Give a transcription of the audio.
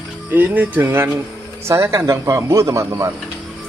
Ini dengan saya kandang bambu teman-teman.